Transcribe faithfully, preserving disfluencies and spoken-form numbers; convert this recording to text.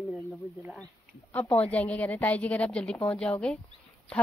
अब पहुंच जाएंगे कह रहे ताई जी, कह रहे अब जल्दी पहुंच जाओगे।